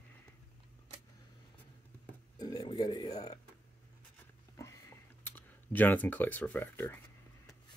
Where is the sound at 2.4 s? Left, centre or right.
Centre.